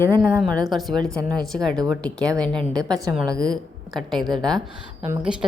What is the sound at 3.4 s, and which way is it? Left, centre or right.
A woman's voice, centre.